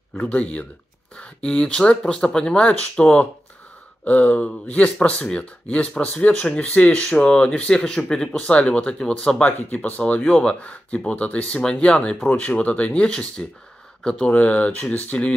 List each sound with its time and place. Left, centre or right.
0.2 s speech: centre
9.5 s speech: left